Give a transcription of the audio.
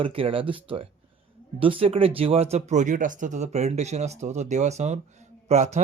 केलेला दिसतोय. दुसरीकडे जीवाचं प्रोजेक्ट असतं, त्याचं प्रेझेंटेशन असतो, तो देवासमोर प्रार्थना.